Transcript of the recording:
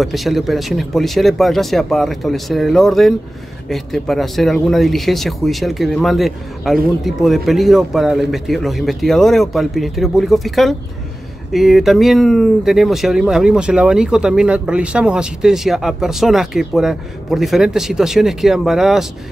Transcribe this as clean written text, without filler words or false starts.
Especial de Operaciones Policiales, ya sea para restablecer el orden, para hacer alguna diligencia judicial que demande algún tipo de peligro para los investigadores o para el Ministerio Público Fiscal. También tenemos, si abrimos el abanico, también realizamos asistencia a personas que por diferentes situaciones quedan varadas.